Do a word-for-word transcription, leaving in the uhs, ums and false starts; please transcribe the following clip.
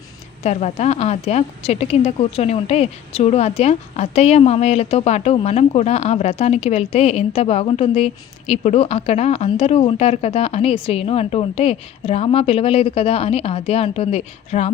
తర్వాత ఆద్య చెట్టు కింద కూర్చొని ఉంటే, చూడు ఆద్య, అత్తయ్య మామయ్యలతో పాటు మనం కూడా ఆ వ్రతానికి వెళ్తే ఎంత బాగుంటుంది, ఇప్పుడు అక్కడ అందరూ ఉంటారు కదా అని శ్రీను అంటూ ఉంటే, రామ పిలవలేదు కదా అని ఆద్య అంటుంది. రామ.